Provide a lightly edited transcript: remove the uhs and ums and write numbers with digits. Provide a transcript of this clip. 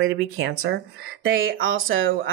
To be cancer. They also